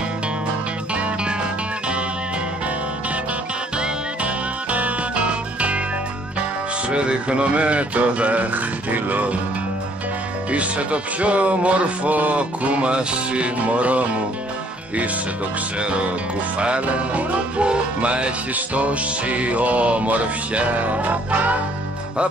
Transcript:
Σε δείχνω με το δάχτυλο, είσαι το πιο μορφό κουμάσι μωρό μου. Είσαι, το ξέρω, κουφάλα, μα έχεις τόση ομορφιά.